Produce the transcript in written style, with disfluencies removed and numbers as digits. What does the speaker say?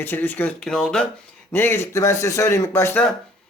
Geçeli 3 gün oldu. Niye gecikti ben size söyleyeyim ilk başta.